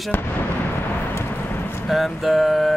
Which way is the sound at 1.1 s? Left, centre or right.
Left.